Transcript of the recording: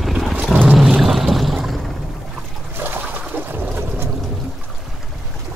(no speech)